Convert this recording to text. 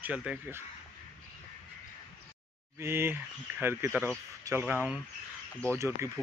चलते हैं फिर। अभी घर की तरफ चल रहा हूँ, तो बहुत ज़ोर की भूख।